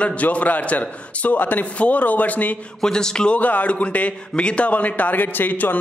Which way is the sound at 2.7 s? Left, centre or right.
Centre.